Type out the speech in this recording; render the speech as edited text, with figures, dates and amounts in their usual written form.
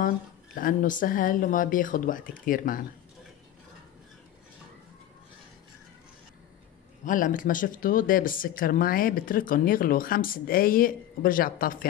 لأنه سهل وما بياخد وقت كتير معنا. وهلا مثل ما شفتوا داب السكر معي، بتركهم يغلوا 5 دقايق وبرجع بطفي.